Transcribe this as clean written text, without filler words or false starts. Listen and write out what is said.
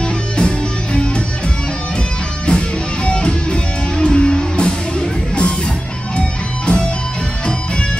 (no speech)